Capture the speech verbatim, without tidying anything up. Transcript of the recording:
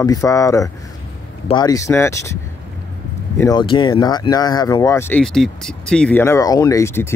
Zombified or body snatched. You know, again, not, not having watched H D T V. I never owned H D T.